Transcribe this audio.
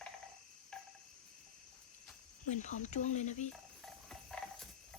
เหมือนผอมจ้วงเลยนะพี่